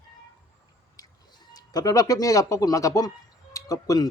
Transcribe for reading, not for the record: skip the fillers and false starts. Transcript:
ครับสำหรับคลิปนี้ครับขอบคุณมากครับผม ขอบคุณ